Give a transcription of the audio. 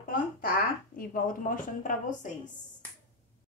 Plantar e volto mostrando pra vocês.